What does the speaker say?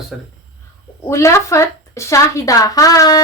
ಸರಿ. ಉಲಾಫತ್ ಶಾಹಿದಾ, ಹಾಯ್.